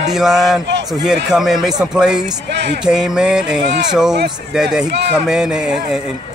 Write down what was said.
D-line, so he had to come in and make some plays. He came in and he shows that he could come in and